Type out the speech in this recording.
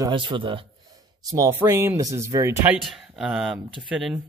Guys, for the small frame, this is very tight to fit in.